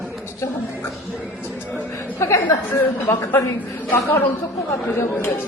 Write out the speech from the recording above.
진짜 하겐다즈 마카롱 초코맛 드셔보세요.